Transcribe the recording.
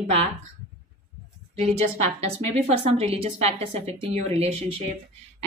Back. Religious factors, maybe for some religious factors affecting your relationship.